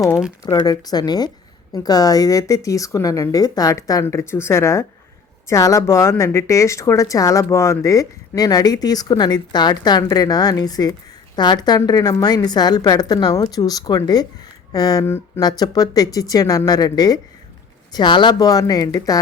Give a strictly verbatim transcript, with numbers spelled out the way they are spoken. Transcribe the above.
Home products అని. ఇంకా ఇదైతే తీసుకున్నానండి తాటి తాండ్రి. చూసారా, చాలా బాగుందండి, టేస్ట్ కూడా చాలా బాగుంది. నేను అడిగి తీసుకున్నాను, ఇది తాటి తాండ్రేనా అనేసి. తాటి తాండ్రేనమ్మా, ఇన్నిసార్లు పెడుతున్నాము చూసుకోండి, నచ్చకపోతే తెచ్చిచ్చేయండి అన్నారండి. చాలా బాగున్నాయండి. తా.